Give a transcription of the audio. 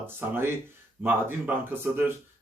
Sanayi Maden Bankası'dır.